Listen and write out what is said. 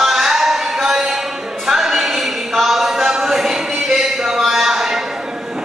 ऐसी कली छंद गीत काव्य सब हिंदी में समाया है।